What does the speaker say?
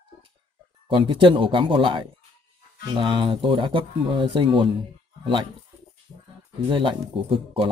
Còn cái chân ổ cắm còn lại là tôi đã cấp dây nguồn lạnh, cái dây lạnh của cực còn.